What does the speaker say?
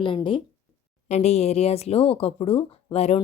అండి. అండ్ ఈ ఏరియాస్లో ఒకప్పుడు వరి.